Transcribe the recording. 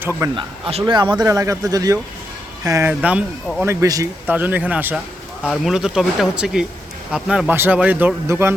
ঠকবেন না। আসলে আমাদের এলাকাতে যদিও হ্যাঁ দাম অনেক বেশি, তার জন্য এখানে আসা। আর মূলত টপিকটা হচ্ছে কি, আপনার বাসা বাড়ির দোকান।